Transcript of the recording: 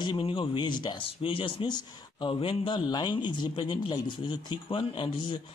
Is the meaning of wedge dash? Wedge dash means when the line is represented like this. This is a thick one and this is